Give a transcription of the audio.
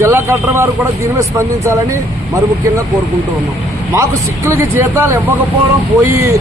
జిల్లా కలెక్టర్ వారు కూడా దీని మీద స్పందించాలని మరి ముఖ్యంగా కోరుకుంటూ ఉన్నాం. మాకు సిక్కులకి జీతాలు ఇవ్వకపోవడం పోయి